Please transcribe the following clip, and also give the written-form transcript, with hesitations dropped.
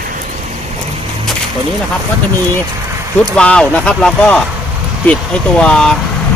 ตัวนี้นะครับก็จะมีชุดวาล์วนะครับ แล้วก็ ปิดไอตัว